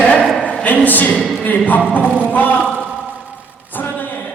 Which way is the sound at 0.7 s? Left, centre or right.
Left.